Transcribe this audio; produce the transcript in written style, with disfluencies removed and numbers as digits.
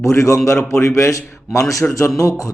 বুড়িগঙ্গার পরিবেশ মানুষের জন্যও ক্ষতি।